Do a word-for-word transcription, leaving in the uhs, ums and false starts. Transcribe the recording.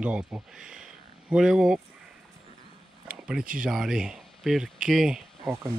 Dopo. Volevo precisare perché ho cambiato.